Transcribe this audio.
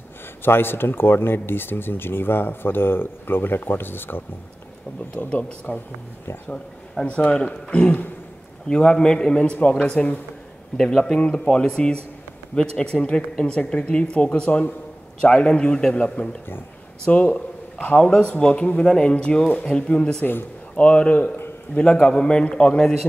So I sit and coordinate these things in Geneva for the global headquarters of the Scout movement. Of the Scout movement. Yeah. Sure. And sir, you have made immense progress in developing the policies which eccentrically focus on child and youth development. Yeah. So how does working with an NGO help you in the same? Or will a government organization